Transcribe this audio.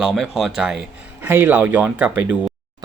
เราไม่พอใจ ให้เราย้อนกลับไปดู